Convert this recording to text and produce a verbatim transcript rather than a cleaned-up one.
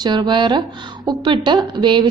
ചെറുപയർ ഉപ്പിട്ട് വേവി.